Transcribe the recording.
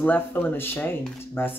Left feeling ashamed by